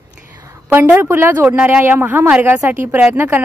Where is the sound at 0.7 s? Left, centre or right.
Right.